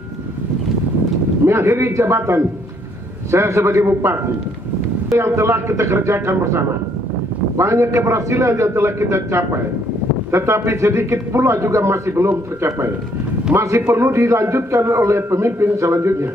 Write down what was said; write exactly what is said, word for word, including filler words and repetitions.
Mengakhiri jabatan saya sebagai bupati yang telah kita kerjakan bersama. Banyak keberhasilan yang telah kita capai, tetapi sedikit pula juga masih belum tercapai. Masih perlu dilanjutkan oleh pemimpin selanjutnya.